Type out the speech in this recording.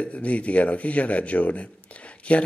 Litigano chi ha ragione. Chi ha